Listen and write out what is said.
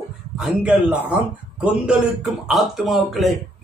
அங்கெல்லாம் கொந்தளிக்கும் ஆத்துமாக்களை.